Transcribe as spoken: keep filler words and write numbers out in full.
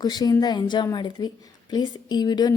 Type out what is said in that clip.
ಖುಷಿಯಿಂದ ಎಂಜಾಯ್ ಮಾಡಿದ್ವಿ. ಪ್ಲೀಸ್ ಈ ವಿಡಿಯೋ.